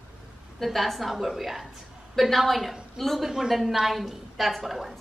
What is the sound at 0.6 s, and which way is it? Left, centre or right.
A woman's voice, centre.